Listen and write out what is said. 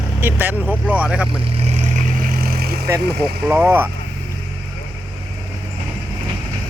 อีแตนหกล้อนะครับมัน อีแตนหกล้อ